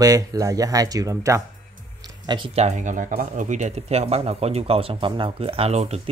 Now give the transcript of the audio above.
là giá 2 triệu 500. Em xin chào, hẹn gặp lại các bác ở video tiếp theo. Bác nào có nhu cầu sản phẩm nào cứ alo trực tiếp.